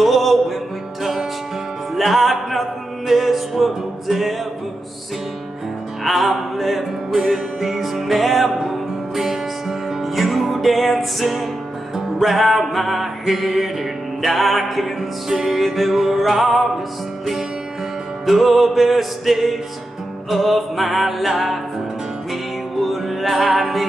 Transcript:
When we touch, it's like nothing this world's ever seen. I'm left with these memories, you dancing round my head, and I can say they were honestly the best days of my life when we would lie.